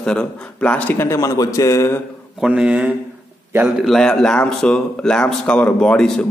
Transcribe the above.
Plastic అంటే మనకు వచ్చే కొన్ని lamps cover bodies.